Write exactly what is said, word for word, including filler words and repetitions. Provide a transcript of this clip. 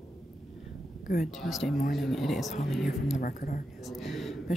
Good Tuesday morning. It is Holly here from the Record Argus.